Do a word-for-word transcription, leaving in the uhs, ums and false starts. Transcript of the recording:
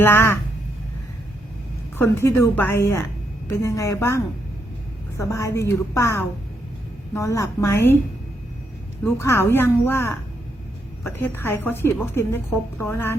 ล่ะ คนที่ดูไบอ่ะ เป็นยังไงบ้าง สบายดีอยู่หรือเปล่า นอนหลับไหม รู้ข่าวยังว่า ประเทศไทยเขาฉีดวัคซีนได้ครบร้อยล้าน